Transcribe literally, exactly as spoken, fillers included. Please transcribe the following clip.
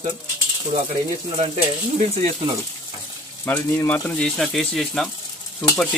ఇప్పుడు అక్కడ ఏం చేస్తున్నాడు అంటే నూడిల్స్ చేస్తున్నాడు. మరి నేను మాత్రం చేసిన, టేస్ట్ చేసిన, సూపర్.